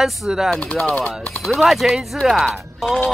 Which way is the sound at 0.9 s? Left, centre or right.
Centre.